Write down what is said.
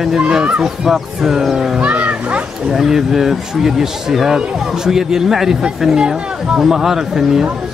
يعني توفقت يعني بشوية ديال الاجتهاد، شوية ديال المعرفة الفنية والمهاره الفنية.